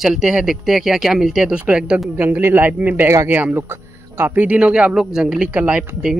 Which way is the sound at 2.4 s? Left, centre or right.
Right.